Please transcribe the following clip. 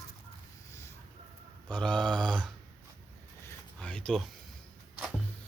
Para ito.